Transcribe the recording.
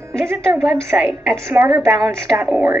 Visit their website at smarterbalance.org.